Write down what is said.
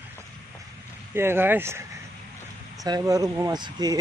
Ya guys, saya baru memasuki